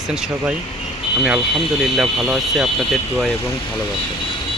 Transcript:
আছেন সবাই? আমি আলহামদুলিল্লাহ ভালো আছি আপনাদের দোয়া এবং ভালোবাসা।